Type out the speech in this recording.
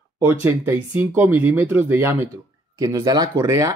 85 milímetros de diámetro, que nos da la correa